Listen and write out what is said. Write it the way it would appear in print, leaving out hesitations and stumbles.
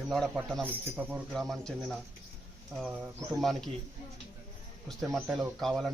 వేములవాడ పట్టణం తిప్పాపూర్ గ్రామానికి చెందిన కుటుంబానికి పుస్తే మట్టెలు కావాలని.